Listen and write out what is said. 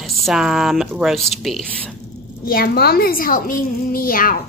some roast beef. Yeah, Mom has helped me out.